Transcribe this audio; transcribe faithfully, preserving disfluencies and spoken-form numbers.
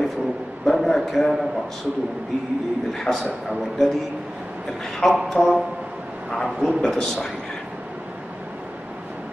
ربما كان مقصدهم به الحسن أو الذي انحط عن رتبة الصحيح.